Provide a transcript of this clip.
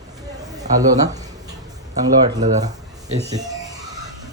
आलो ना, चांगलं वाटलं जरा AC.